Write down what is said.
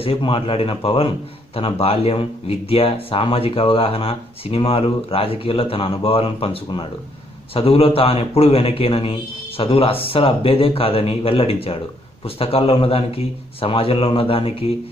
సేపు మాట్లాడిన పవన్ తన బాల్యం, విద్య, సామాజిక అవగాహన, సినిమాలు, రాజకీయాల్లో తన అనుభవాలను పంచుకున్నాడు. చదువులో తానెప్పుడు వెనకేనని, చదువులో అస్సలు అబ్బేదే కాదని వెల్లడించాడు. పుస్తకాల్లో ఉన్నదానికి, సమాజంలో ఉన్నదానికి.